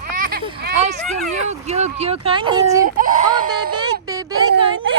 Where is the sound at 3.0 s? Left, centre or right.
Right.